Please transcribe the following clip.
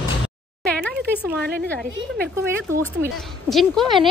मैं ना अभी कोई सामान लेने जा रही थी तो मेरे को मेरे दोस्त मिले जिनको मैंने।